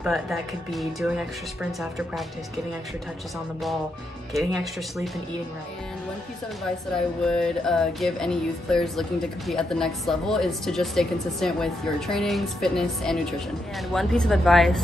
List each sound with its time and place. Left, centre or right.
0.0 s a woman's voice: centre
4.3 s a woman's voice: centre
7.2 s a woman's voice: centre